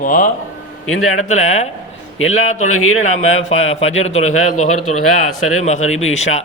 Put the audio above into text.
இந்த இடத்துல எல்லா தொழுகையிலும் நாம் ஃபஜர் தொழுகை, லுஹர் தொழுகை, அசரு, மகரிபு, இஷா.